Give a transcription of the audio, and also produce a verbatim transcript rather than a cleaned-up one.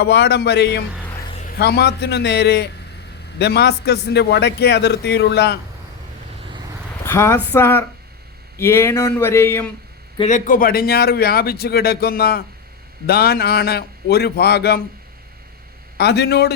കവാടം വരെയും ഹമാത്തിനു നേരെ ദമാസ്കസിന്റെ വടക്കേ അതിർത്തിയിലുള്ള ഹാസാർ ഏനോൻ വരെയും കിഴക്കു പടിഞ്ഞാറ് വ്യാപിച്ചു കിടക്കുന്ന ദാൻ ആണ് ഒരു ഭാഗം. അതിനോട്.